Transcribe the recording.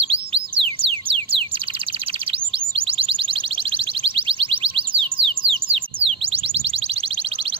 (no speech)